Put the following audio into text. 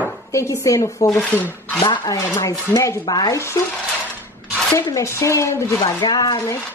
Tem que ser no fogo assim, mais médio baixo. Sempre mexendo devagar, né?